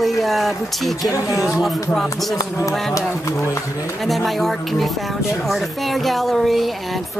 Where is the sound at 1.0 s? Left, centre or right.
Left.